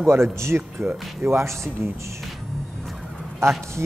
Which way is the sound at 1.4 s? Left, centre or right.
Right.